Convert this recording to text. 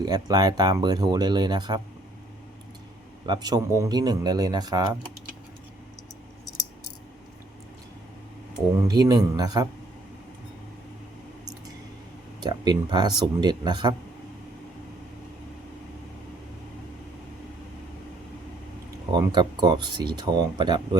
แอดไลน์ตามเบอร์โทรได้เลยนะครับ รับชมองค์ที่1ได้เลยนะครับ องค์ที่1นะครับ จะเป็นพระสมเด็จนะครับ พร้อมกับกรอบสีทองประดับด้วย